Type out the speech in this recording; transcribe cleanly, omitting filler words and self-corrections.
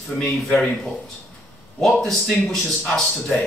For me, very important. What distinguishes us today?